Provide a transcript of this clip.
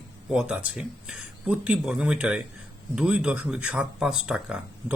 পথ আছে। প্রতি বর্গমিটারে 2.75 টাকা।